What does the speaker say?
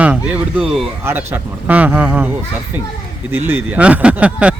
Wave ಹಿಡಿದು ಆಡಕ್ start ಮಾಡ್ತಾರೆ. ಹಾ ಹಾ ಹಾ ಓ, ಸರ್ಫಿಂಗ್ ಇದು ಇಲ್ಲೂ ಇದೆಯಾ?